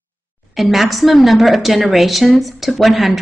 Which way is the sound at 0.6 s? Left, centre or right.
Centre.